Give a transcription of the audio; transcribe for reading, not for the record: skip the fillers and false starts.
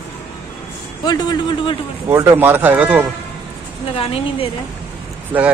Bolt bolt bolt bolt bolt. Bolt मार खाएगा तो अब। लगाने नहीं दे रहे। लगा।